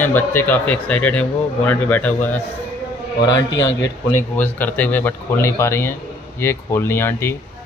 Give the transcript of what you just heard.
बच्चे काफ़ी एक्साइटेड हैं, वो बोनेट पे बैठा हुआ है और आंटी यहाँ गेट खोलने की कोशिश करते हुए बट खोल नहीं पा रही हैं। ये खोल नहीं आंटी।